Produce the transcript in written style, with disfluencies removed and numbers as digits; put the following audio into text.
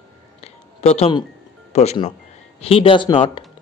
প্রথম প্রশ্ন, he does not.